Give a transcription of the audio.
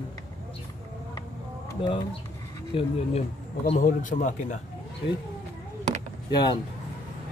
Down. Yun, yun, yun. Baka mahulog sa makina. Okay? Yan.